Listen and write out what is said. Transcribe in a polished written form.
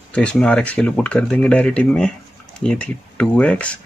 तो इसमें are x की वैल्यू पुट कर देंगे डेरिवेटिव में, ये थी 2x।